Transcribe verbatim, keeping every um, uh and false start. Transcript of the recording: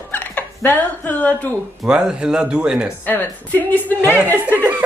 Hvad hedder du? Hvad hedder du, Enes? Evet. Senin ismin ne Enes dedim.